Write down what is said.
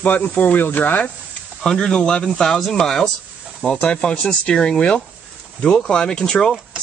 Button four-wheel drive, 111,000 miles, multi-function steering wheel, dual climate control,